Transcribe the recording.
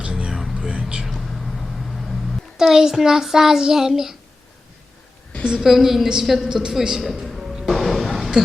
Nie mam pojęcia. To jest nasza ziemia. Zupełnie inny świat to twój świat.